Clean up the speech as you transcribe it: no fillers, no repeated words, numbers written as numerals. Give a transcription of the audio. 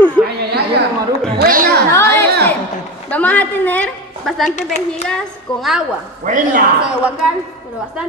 Bueno, no, vamos a tener bastantes vejigas con agua. De guacal, pero bastante.